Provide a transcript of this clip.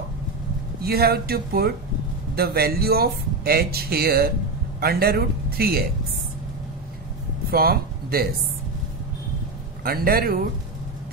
You have to put the value of h here under root 3x. From this under root